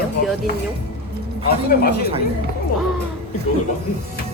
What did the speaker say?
몇 인용? 아, 소맥 맛있는데?